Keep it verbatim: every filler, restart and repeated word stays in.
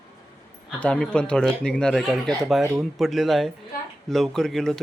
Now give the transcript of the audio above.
आता आम्ही पण थोड्या वेळात निघणार आहे, कारण की आता बाहेर ऊन पडलेलं आहे. लवकर गेलो तर.